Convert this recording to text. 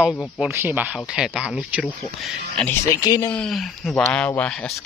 បងប្អូនគ្នាបាទ។ OK តោះអានោះជ្រុះអានេះស្អីគេនឹងវ៉ាវបាទ។